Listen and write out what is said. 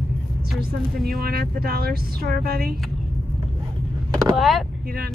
Is there something you want at the dollar store, buddy? What? You don't